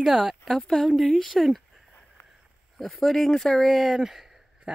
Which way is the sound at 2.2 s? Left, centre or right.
Left.